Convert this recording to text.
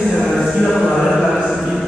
Agradecida por haberla recibido.